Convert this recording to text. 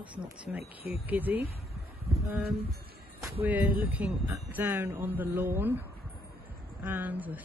Not to make you giddy. We're looking down on the lawn and the